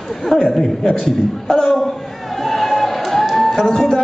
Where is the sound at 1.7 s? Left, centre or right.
Centre.